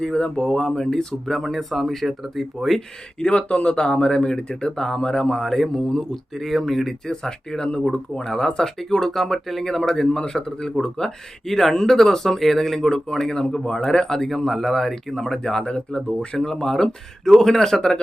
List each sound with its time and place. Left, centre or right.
0.0 s speech: left
1.2 s speech: centre
3.2 s speech: left; by 6.9 s centre
7.0 s speech: centre
15.6 s speech: left
16.5 s speech: centre